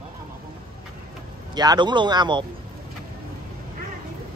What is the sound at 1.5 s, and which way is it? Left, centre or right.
Speech, centre.